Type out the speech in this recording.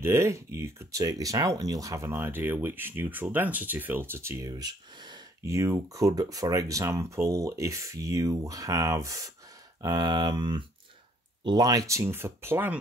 Day, you could take this out and you'll have an idea which neutral density filter to use. You could, for example, if you have lighting for plant.